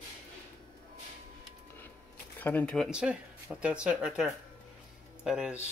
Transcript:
Cut into it and see. But that's it right there. That is